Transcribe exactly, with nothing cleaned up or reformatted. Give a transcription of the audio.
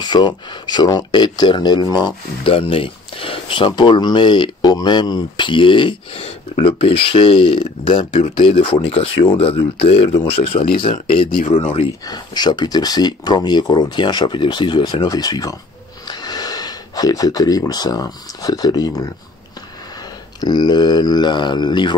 Seront éternellement damnés. Saint Paul met au même pied le péché d'impureté, de fornication, d'adultère, d'homosexualisme et d'ivrognerie. Chapitre six, premier Corinthiens, chapitre six, verset neuf et suivant. C'est terrible ça, c'est terrible. Le, la,